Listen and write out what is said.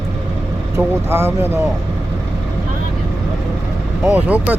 저거 다 하면 저거까지.